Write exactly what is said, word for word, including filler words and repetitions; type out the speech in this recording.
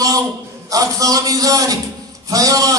أكثر من ذلك، فيرى.